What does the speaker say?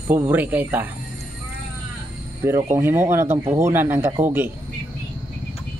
Pobre kay ta. Pero kung himuon natong puhunan ang kakugi.